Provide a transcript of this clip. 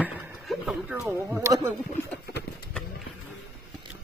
怎么知道我不能？